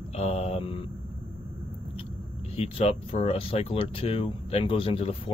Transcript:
Heats up for a cycle or two, then goes into the